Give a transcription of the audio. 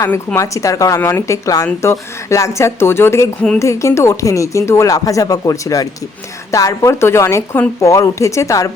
আমি ঘুমাচ্ছি, তার কারণ আমি অনেকটাই ক্লান্ত লাগছে। আর তোজো ওদিকে ঘুম থেকে কিন্তু ওঠেনি, কিন্তু ও লাফাঝাপা করছিল আর কি। তারপর তোজো অনেকক্ষণ পর উঠেছে। তারপর।